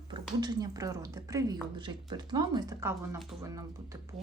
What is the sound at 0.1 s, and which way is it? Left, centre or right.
Speech, centre.